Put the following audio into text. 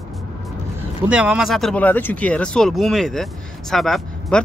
Bunda ham amortizator bo'ladi, chunki risol bo'lmaydi. Sabab bir.